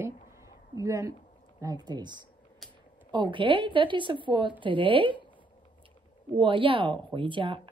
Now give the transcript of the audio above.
Yuan, like this. Okay, that is for today. 我要回家。